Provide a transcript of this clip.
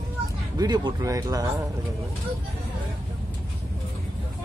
Video போட்டுருவேன் எல்லாம்.